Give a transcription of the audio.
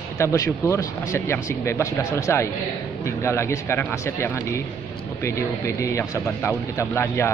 Kita bersyukur aset yang sing bebas sudah selesai. Tinggal lagi sekarang aset yang di OPD-OPD yang saban tahun kita belanja.